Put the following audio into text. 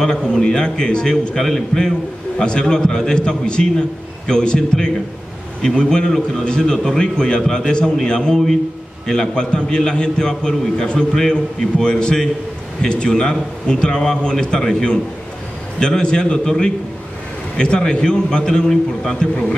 La comunidad que desee buscar el empleo, hacerlo a través de esta oficina que hoy se entrega. Y muy bueno lo que nos dice el doctor Rico, y a través de esa unidad móvil en la cual también la gente va a poder ubicar su empleo y poderse gestionar un trabajo en esta región. Ya lo decía el doctor Rico, esta región va a tener un importante progreso.